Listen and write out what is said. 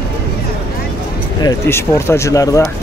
Evet, işportacılarda.